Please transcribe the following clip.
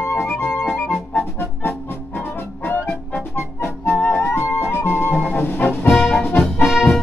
(no speech)